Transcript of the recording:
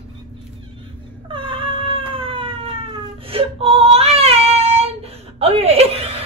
One. Okay.